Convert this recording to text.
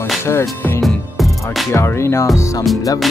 Concert in Archaea Arena. Some lovely.